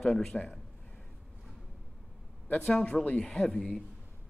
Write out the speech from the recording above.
To understand. That sounds really heavy.